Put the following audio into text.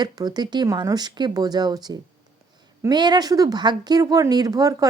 প্রতিটি মানুষকে বোঝা উচিত। মেয়েরা শুধু ভাগ্যের উপর নির্ভর করে।